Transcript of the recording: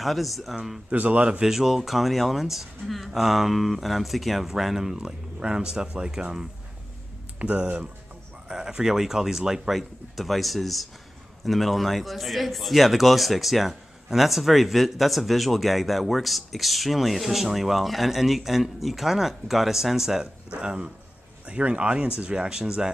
How does there's a lot of visual comedy elements, and I'm thinking of random stuff like I forget what you call these light bright devices in the middle of the night. Glow sticks. Yeah, the glow sticks. Yeah, and that's a visual gag that works extremely efficiently well. Yeah. And you kind of got a sense that hearing audiences' reactions that.